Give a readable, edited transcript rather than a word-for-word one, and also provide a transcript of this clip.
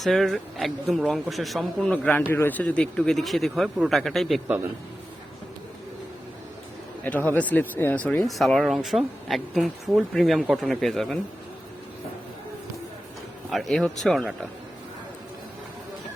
একদম রং কষের সম্পূর্ণ গ্যারান্টি রয়েছে। যদি একটু এদিক সেদিক হয়, পুরো টাকাটাই ব্যাক পাবেন। এটা হবে স্লিপ, সরি, সালোয়ারের অংশ, একদম ফুল প্রিমিয়াম কটনে পেয়ে যাবেন। আর এ হচ্ছে ওড়নাটা।